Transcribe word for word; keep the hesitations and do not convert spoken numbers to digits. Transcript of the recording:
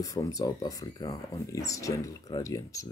From South Africa on its gentle gradient.